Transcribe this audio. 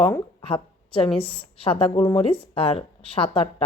Half চামচ সাদা গোলমরিচ আর 7-8টা।